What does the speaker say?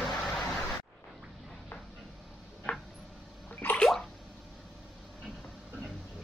(no speech)